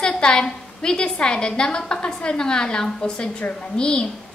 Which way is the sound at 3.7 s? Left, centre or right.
Left.